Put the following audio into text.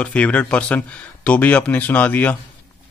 Favourite person, तो भी आपने सुना दिया।